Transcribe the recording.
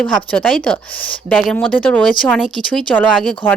ভাবছো তাই তো? ব্যাগের মধ্যে তো রয়েছে অনেক কিছুই, চলো আগে ঘরে।